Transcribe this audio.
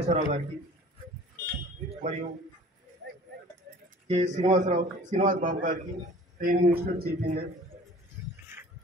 గారికి మరియు కె శ్రీనివాస్ బాబు గారికి, training institute chief engineer.